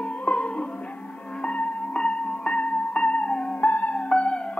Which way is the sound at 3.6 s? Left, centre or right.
Left.